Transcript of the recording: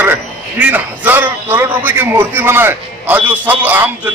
3000 करोड़ रुपए की मूर्ति बनाए। आज वो सब आम।